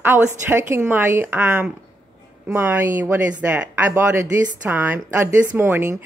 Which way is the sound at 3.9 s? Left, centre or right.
Right.